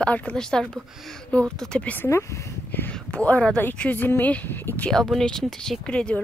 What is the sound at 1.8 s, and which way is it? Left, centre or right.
Speech, left.